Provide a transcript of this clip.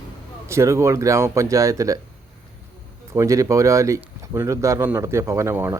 ചെറുകോൽ ഗ്രാമപഞ്ചായത്തിലെ കോഞ്ചേരി പൗരാവലി പുനരുദ്ധാരണം നടത്തിയ ഭവനമാണ്.